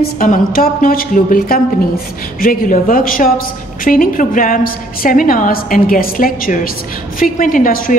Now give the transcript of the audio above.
Among top-notch global companies, regular workshops, training programs, seminars, and guest lectures, frequent industrial